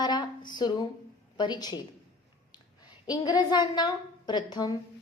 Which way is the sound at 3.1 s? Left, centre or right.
Centre.